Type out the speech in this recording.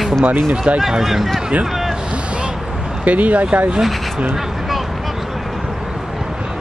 Van Marinus Dijkhuizen. Ja? Ken je die Dijkhuizen? Ja.